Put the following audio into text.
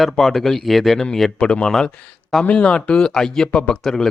இடர்பாடுகள் ஏதேனும் ஏற்படுமானால் தமிழ்நாட்டு ஐயப்ப பக்தர்களுக்கு.